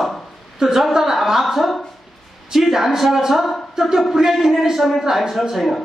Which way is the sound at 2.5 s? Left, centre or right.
Centre.